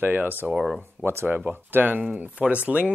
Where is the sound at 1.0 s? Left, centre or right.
Right.